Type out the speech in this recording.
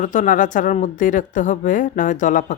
তো নাড়াচাড়ার মধ্যেই রাখতে হবে, না হয় দলা।